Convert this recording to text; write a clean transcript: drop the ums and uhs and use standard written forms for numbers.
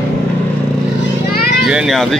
ये न्याजी।